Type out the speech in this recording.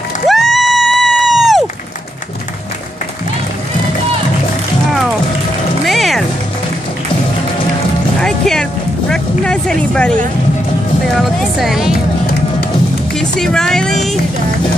Woo! Oh, man. I can't recognize anybody. They all look the same. Do you see Riley?